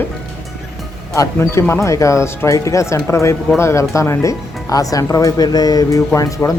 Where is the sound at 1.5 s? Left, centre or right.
Left.